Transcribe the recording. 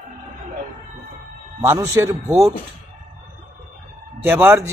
মানুষের ভোট দেবার।